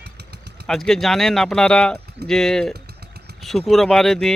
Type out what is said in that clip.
আজকে জানেন আপনারা যে শুক্রবারের দিন।